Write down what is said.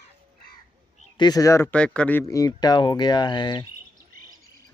30,000 रुपये करीब ईंटा हो गया है।